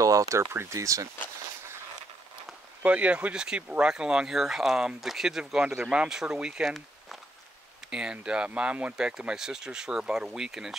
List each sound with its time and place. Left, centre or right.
0.3 s speech: right
2.8 s speech: right
7.9 s speech: centre
8.9 s speech: centre